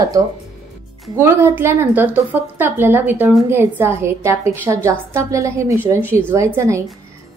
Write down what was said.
जातो. गूळ घातल्यानंतर तो फक्त आपल्याला वितळून घ्यायचा आहे, त्यापेक्षा जास्त आपल्याला हे मिश्रण शिजवायचं नाही.